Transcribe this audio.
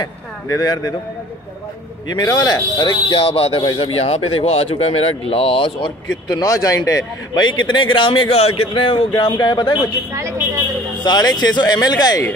दे दो यार, दे दो। ये मेरा वाला है। अरे क्या बात है भाई साहब, यहाँ पे देखो आ चुका है मेरा ग्लास और कितना जाइंट है भाई। कितने ग्राम ये, कितने वो ग्राम का है पता है कुछ? 650 ml का है ये।